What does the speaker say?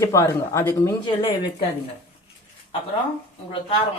பாருங்க, அதுக்கு மிஞ்சியெல்லாம் வைக்காதீங்க. அப்புறம் உங்களுக்கு காரம்.